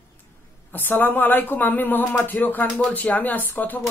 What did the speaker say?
আসসালামু আলাইকুম, আমি মোহাম্মদ হিরো খান বলছি। আমি আজ কথা।